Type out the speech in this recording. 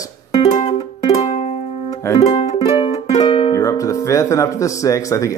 And you're up to the fifth and up to the sixth. I think